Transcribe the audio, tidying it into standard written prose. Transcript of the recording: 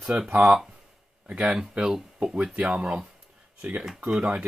Third part, again, built but with the armour on. So you get a good idea.